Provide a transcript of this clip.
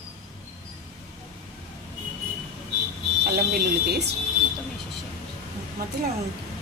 అల్లం వెల్లుల్లి పేస్ట్ మొత్తం వేసేసేయండి. మధ్యలో.